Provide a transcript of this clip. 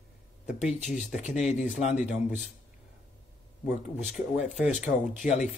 The beaches the Canadians landed on was at first called Jelly.